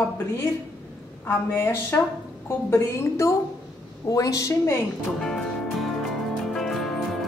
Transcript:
Abrir a mecha cobrindo o enchimento.